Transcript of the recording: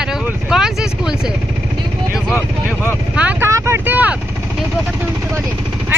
कौन से स्कूल से? हाँ, कहाँ पढ़ते हो आप? New Focus College.